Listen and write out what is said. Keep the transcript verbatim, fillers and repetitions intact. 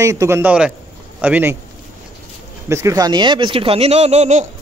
नहीं, तू गंदा हो रहा है, अभी नहीं। बिस्किट खानी है, बिस्किट खानी है, no no no.